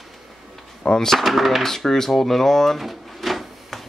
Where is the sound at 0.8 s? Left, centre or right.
Left.